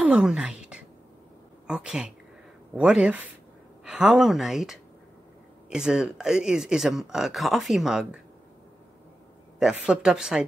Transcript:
Hollow Knight. Okay, what if Hollow Knight is a coffee mug that flipped upside